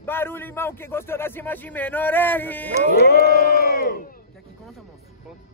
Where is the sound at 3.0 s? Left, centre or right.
Left.